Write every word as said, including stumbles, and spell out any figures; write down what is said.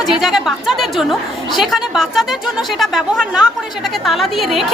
যে জায়গায় বাচ্চাদের জন্য, সেখানে বাচ্চাদের জন্য সেটা ব্যবহার না করে সেটাকে তালা দিয়ে রেখে।